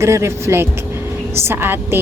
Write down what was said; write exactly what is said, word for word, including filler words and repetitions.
Nagre-reflect sa ating.